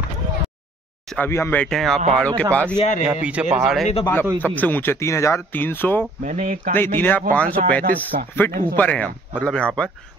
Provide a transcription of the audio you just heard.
अभी हम बैठे हैं यहाँ पहाड़ों के पास, यहाँ पीछे पहाड़ है, मतलब सबसे ऊंचे 3300 नहीं 3535 फीट ऊपर है हम, मतलब यहाँ पर।